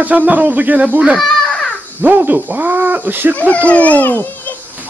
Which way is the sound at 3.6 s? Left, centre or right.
Left.